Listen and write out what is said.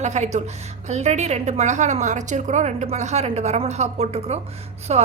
மிளகாய்த்தூள் ஆல்ரெடி 2 மிளகா நம்ம அரைச்சிருக்கிறோம். 2 மிளகா 2 வரமிளகா போட்டிருக்கிறோம். ஸோ